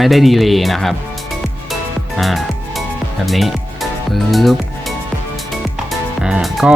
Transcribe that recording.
ไม่ได้ delay นะครับ แบบนี้ ปึ๊บ ก็